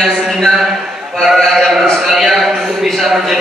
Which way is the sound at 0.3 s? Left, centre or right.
Centre.